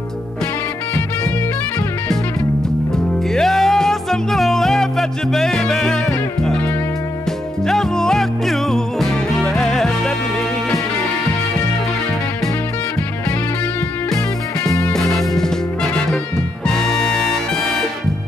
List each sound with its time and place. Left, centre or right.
3.3 s music: centre
7.6 s music: centre
14.6 s music: left
14.9 s music: centre